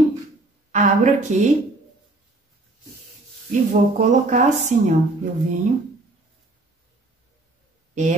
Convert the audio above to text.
Abro aqui e vou colocar assim, ó. Eu venho, pego.